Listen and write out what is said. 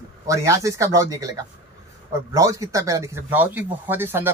और यहाँ से इसका ब्लाउज निकलेगा। और ब्लाउज कितना प्यारा देखिए, ब्लाउज भी बहुत ही शानदार।